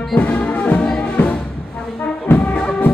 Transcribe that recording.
(no speech)